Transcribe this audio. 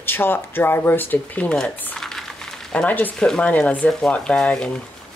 Chopped dry roasted peanuts. And I just put mine in a Ziploc bag and